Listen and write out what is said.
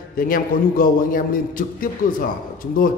Thì anh em có nhu cầu anh em lên trực tiếp cơ sở chúng tôi.